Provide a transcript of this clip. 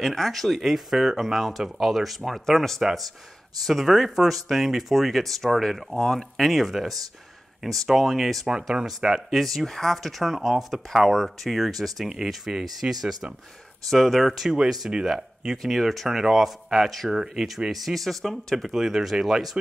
And actually a fair amount of other smart thermostats. So the very first thing before you get started on any of this, installing a smart thermostat, is you have to turn off the power to your existing HVAC system. So there are two ways to do that. You can either turn it off at your HVAC system. Typically there's a light switch.